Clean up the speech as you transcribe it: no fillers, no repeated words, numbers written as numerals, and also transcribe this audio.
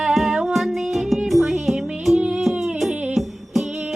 วันนี้ไม่มี อี